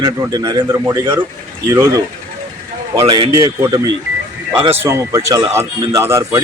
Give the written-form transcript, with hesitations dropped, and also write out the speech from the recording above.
నరేంద్ర మోడీ గారు ఈరోజు వాళ్ళ ఎన్డీఏ కూటమి భాగస్వామ్య పక్షాల మీద ఆధారపడి.